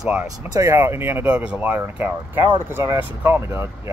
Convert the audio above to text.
Lies. I'm going to tell you how Indiana Doug is a liar and a coward. Coward because I've asked you to call me, Doug. You